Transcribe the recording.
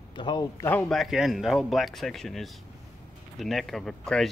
The whole back end, the whole black section is the neck of a crazy.